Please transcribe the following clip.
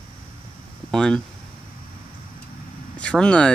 One. It's from the